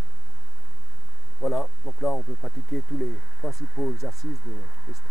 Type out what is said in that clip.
Voilà, donc là on peut pratiquer tous les principaux exercices de